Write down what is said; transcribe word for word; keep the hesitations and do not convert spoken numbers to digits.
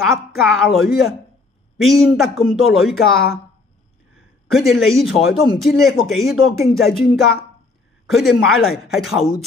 鴨嫁女啊，邊得咁多女嫁？佢哋理財都唔知叻過幾多經濟專家，佢哋買嚟係投。